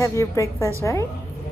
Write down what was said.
Have your breakfast, right?